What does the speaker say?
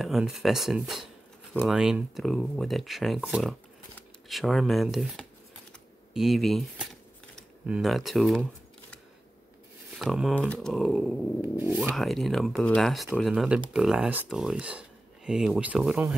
Unfezant flying through with a Tranquil. Charmander, Eevee, Natu. Come on. Oh, hiding a Blastoise, another Blastoise. Hey, we still don't